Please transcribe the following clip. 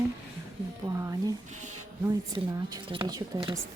Непогані. Ну і ціна 4400.